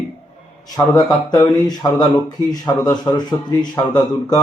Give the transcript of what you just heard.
Sarada Katyayani, Sarada Lakshmi, Sarada Saraswati, Sarada Durga.